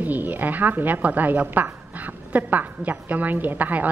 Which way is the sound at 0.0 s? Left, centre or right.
Right.